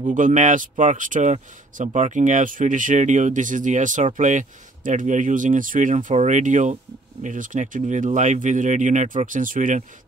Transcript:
Google Maps, Parkster, some parking apps, Swedish radio. This is the SR Play that we are using in Sweden for radio. It is connected with live with radio networks in Sweden.